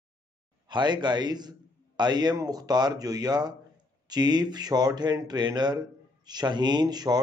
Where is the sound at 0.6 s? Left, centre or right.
Centre.